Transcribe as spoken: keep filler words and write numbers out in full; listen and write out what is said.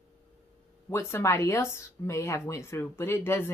what somebody else may have went through, but it doesn't.